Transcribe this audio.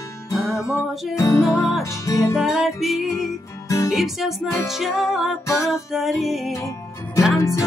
А может, ночь не торопи и все сначала повтори. Нам все.